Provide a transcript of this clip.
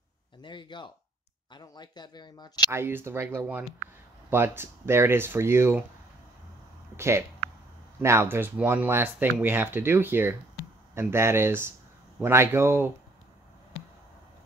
And there you go. I don't like that very much. I use the regular one, but there it is for you. Okay, now there's one last thing we have to do here, and that is when I go